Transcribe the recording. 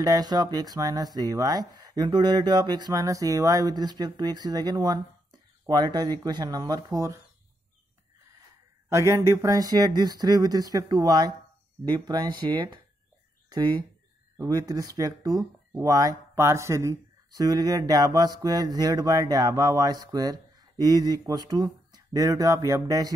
Dash of x minus ay into derivative of x minus ay with respect to x is again 1. Call it as equation number 4. Again differentiate this 3 with respect to y. Differentiate 3 with respect to y partially. So you will get daba square z by daba y square is equals to derivative of f dash.